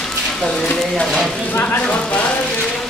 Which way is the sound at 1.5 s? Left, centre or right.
Left.